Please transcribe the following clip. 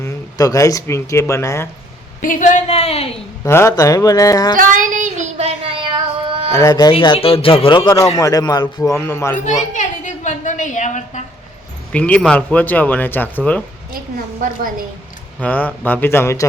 તો ગાઈસ, પિંકે બનાયા. બનાયા. હા, તમે બનાયા? હા. ચોય નહીં, મી બનાયા હો. અરે ગાઈસ, આ તો ઝઘડો કરવા માંડે માલફુઆ, આમનો માલફુઆ. મને તો નહીં આવડતા. પિંકી, માલફુઆ ચેવા બને? ચાખતો ખરો. એક નંબર બને. હા ભાભી, તમે.